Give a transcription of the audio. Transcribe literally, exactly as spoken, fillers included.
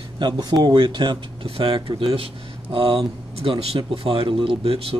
Now before we attempt to factor this, um, I'm going to simplify it a little bit so